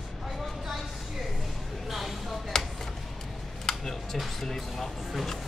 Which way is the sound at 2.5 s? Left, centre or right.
Centre.